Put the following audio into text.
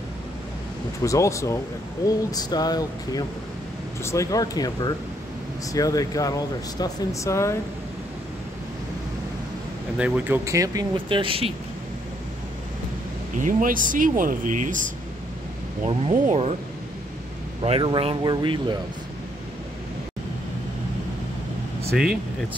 which was also an old style camper, just like our camper. See how they got all their stuff inside? And they would go camping with their sheep. And you might see one of these or more right around where we live. See, it's